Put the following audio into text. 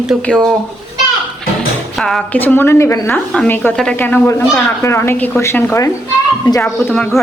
কিন্তু কেউ কিছু মনে নেবেন না। আমি এই কথাটা কেন বললাম, কারণ আপনারা অনেকেই কোশ্চেন করেন যে আপু তোমার ঘর।